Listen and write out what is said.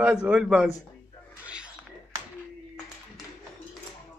Bas, ol bas.